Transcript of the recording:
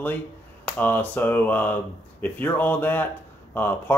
So if you're on that, part